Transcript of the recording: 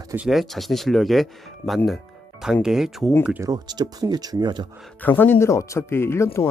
대신에 자신의 실력에 맞는 단계의 좋은 교재로 직접 푸는 게 중요하죠. 강사님들은 어차피 1년 동안